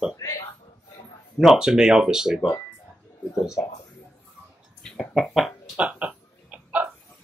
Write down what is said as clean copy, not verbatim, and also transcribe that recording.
Not to me, obviously, but it does happen.